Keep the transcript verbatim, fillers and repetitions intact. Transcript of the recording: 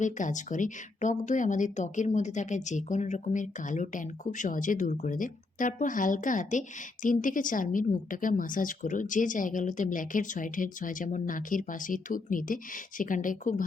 কাজ করে। টক দই আমাদের ত্বকের মধ্যে থাকা যে কোনো রকমের কালো ট্যান খুব সহজে দূর করে দেয়। তারপর হালকা হাতে তিন থেকে চার মিনিট মুখটাকে মাসাজ করো। যে জায়গাগুলোতে black heads, white heads হয়, যেমন নাকের পাশে, থুতনিতে, সেখানটায় খুব।